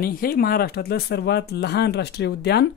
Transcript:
आणि हे महाराष्ट्रातलं सर्वात लहान राष्ट्रीय उद्यान.